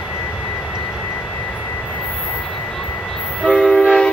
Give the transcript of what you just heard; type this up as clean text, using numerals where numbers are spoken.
(no speech)